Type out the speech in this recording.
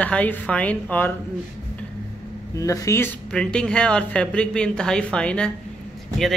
इंतहाई फाइन और नफीस प्रिंटिंग है और फैब्रिक भी इंतहाई फाइन है। ये।